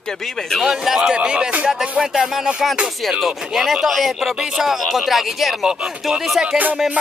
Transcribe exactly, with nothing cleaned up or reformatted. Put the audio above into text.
Que vives. No las que vives, date cuenta, hermano, canto cierto. Y en esto improviso contra Guillermo. Tú dices que no me